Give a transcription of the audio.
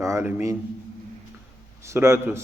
Alemin. Salatu.